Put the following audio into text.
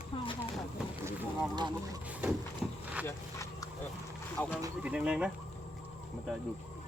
เอาปิดแรงๆนะ มันจะหยุด